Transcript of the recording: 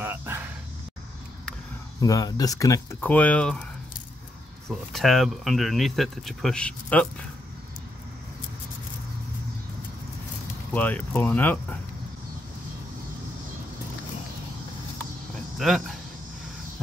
I'm gonna disconnect the coil. There's a little tab underneath it that you push up while you're pulling out. Like that.